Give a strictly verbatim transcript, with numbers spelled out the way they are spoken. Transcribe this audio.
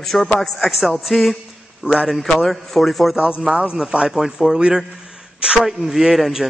Shortbox X L T, red in color, forty-four thousand miles in the five point four liter Triton V eight engine.